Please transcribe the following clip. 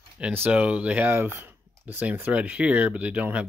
And so they have the same thread here, but they don't have